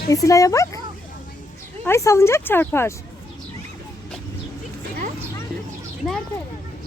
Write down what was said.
Esila'ya bak. Ay salıncak çarpar. Nerede?